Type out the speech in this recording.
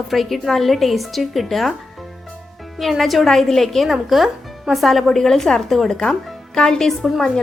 ഫ്രൈക്ക് നല്ല ടേസ്റ്റ് കിട്ടുക. ഇനി എണ്ണ ചൂടായതിലേക്ക് നമുക്ക് മസാലപ്പൊടികൾ ചേർത്ത് കൊടുക്കാം. 1/4 ടീസ്പൂൺ.